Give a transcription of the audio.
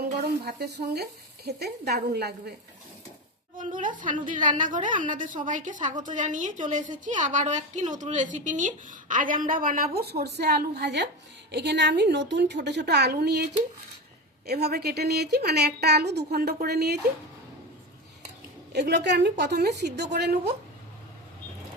গরম ভাতের সঙ্গে খেতে দারুণ লাগবে। বন্ধুরা, সানুদির রান্নাঘরে আপনাদের সবাইকে স্বাগত জানিয়ে চলে এসেছি আবারও একটি নতুন রেসিপি নিয়ে। আজ আমরা বানাবো সর্ষে আলু ভাজা। এখানে আমি নতুন ছোট ছোট আলু নিয়েছি, এভাবে কেটে নিয়েছি, মানে একটা আলু দুখণ্ড করে নিয়েছি। এগুলোকে আমি প্রথমে সিদ্ধ করে নেব।